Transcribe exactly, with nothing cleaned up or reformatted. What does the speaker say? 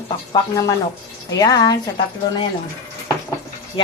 Pakpak na manok. Ayan, sa tatlo na yan, oh.